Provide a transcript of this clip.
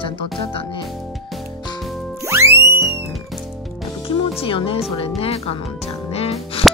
ちゃん取っちゃったね。うん、やっぱ気持ちいいよね、それね、かのんちゃんね。